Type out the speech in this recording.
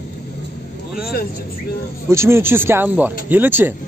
3300 kam bor. Yilichi?